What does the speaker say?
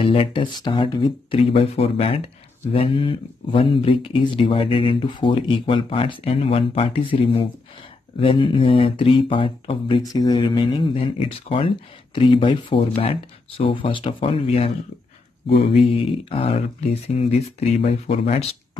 Let us start with 3 by 4 bat. When one brick is divided into 4 equal parts and one part is removed, when 3 part of bricks is remaining, then it's called 3 by 4 bat. So first of all, we are placing this 3 by 4 bats.